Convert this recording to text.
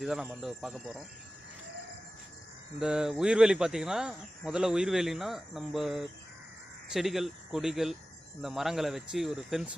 தான் நம்ம வந்து பார்க்க போகிறோம். இந்த உயிர்வேலி பார்த்திங்கன்னா, முதல்ல உயிர்வேலினா நம்ம செடிகள், கொடிகள், இந்த மரங்களை வச்சு ஒரு ஃபென்ஸ்.